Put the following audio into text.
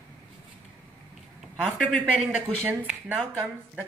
After preparing the cushions, now comes the